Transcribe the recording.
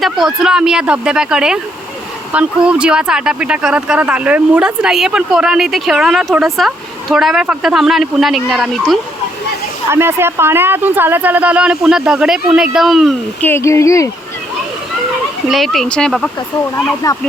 इथं पोचलो आम्ही या धबधब्याकडे, पण खूप जीवाचा आटापिटा करत करत आलोय. मूडच नाही आहे, पण पोरांनी इथे खेळणार थोडंसं, थोडा वेळ फक्त थांबणार आणि पुन्हा निघणार आम्ही इथून. आम्ही असं या पाण्यातून चालत चालत आलो आणि पुन्हा दगडे, पुन्हा एकदम गिळगिळ. लय टेन्शन आहे बाबा, कसं होणार माहीत ना आपली.